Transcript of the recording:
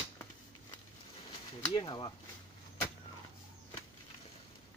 Que bien abajo.